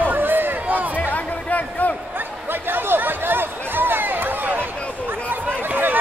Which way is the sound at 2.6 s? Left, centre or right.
Right.